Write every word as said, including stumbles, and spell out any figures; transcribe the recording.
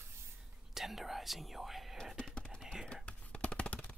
Tenderizing your head and hair.